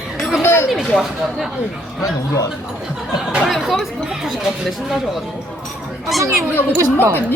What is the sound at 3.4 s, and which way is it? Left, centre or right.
Speech, centre.